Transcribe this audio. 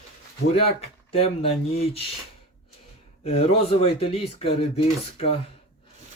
Буряк темна ніч, розова італійська редиска.